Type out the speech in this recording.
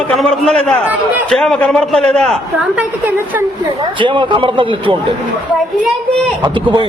కనబడుతుందా లేదా? చీమ కనబడుతుందా లేదా? చీమ కనబడుతుందా లేదా చూడండి. అతుక్కుపోయింది.